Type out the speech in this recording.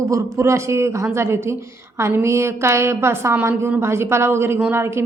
भरपूर अशी घाण झाली होती. आणि मी काय सामान घेऊन, भाजीपाला वगैरे घेऊन आले की.